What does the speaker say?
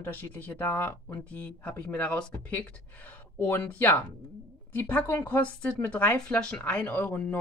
Unterschiedliche da und die habe ich mir da rausgepickt. Und ja, die Packung kostet mit 3 Flaschen 1,90 Euro.